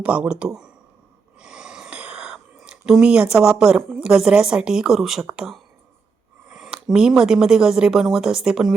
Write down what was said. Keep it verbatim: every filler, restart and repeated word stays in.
आवडतो. तुम्ही याचा वापर गजऱ्यासाठीही करू शकता. मी मध्ये मध्ये गजरे बनवत असते, पण.